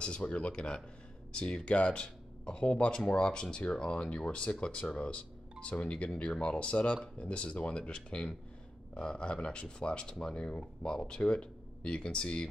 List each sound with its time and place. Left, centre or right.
0.0 s speech: centre